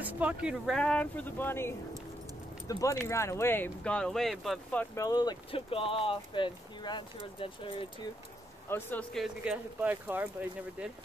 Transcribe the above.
Just fucking ran for the bunny. The bunny ran away, got away, but fuck, Mello like took off and he ran to a residential area too. I was so scared he was gonna get hit by a car, but he never did.